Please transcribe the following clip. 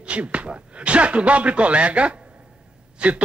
Já que o nobre colega citou.